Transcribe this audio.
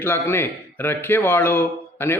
કેટલાકને રખેવાળો અને.